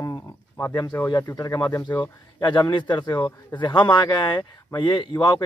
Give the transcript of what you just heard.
माध्यम से हो या ट्विटर के माध्यम से हो या ज़मीनी स्तर से हो, जैसे हम आ गए हैं, मैं ये युवाओं को।